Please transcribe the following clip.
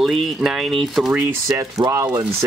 Elite 93 Seth Rollins.